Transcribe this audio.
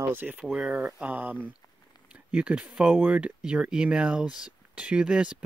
If we're, you could forward your emails to this.